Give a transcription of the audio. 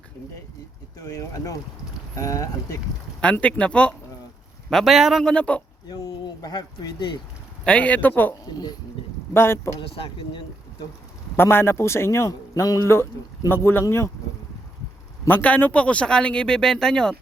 Hindi, ito yung ano, antik. Antik na po. Babayaran ko na po. Yung bahag pwede. Ay, ito po. Hindi, hindi. Bakit po? Para sa akin yun, ito. Pamana po sa inyo ng magulang nyo. Magkano po kung sakaling ibebenta nyo?